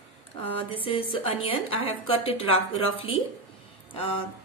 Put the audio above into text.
This is onion. I have cut it roughly.